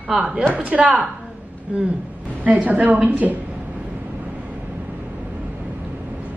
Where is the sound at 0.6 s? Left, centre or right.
Right.